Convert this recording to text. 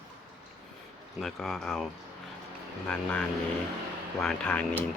แล้วก็เอา ด้านหน้านี้วางทางนี้